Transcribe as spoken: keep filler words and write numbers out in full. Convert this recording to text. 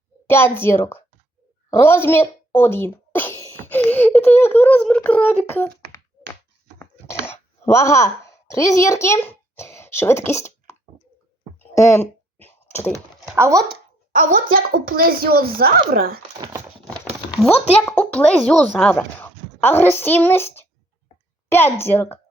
п'ять зірок. Розмір один. Це як розмір крабика. Вага три зірки. Швидкість ем, чотири. А от, а от як у плезіозавра. Вот як у плезіозавра. Агресивність п'ять зірок.